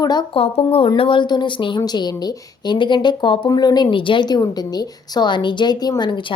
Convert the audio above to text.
కూడా కోపంగా ఉన్న వాళ్ళతోనే స్నేహం చేయండి, ఎందుకంటే కోపంలోనే నిజాయితీ ఉంటుంది. సో ఆ నిజాయితీ మనకు.